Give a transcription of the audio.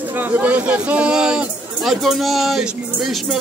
יברכך אדוני וישמרך.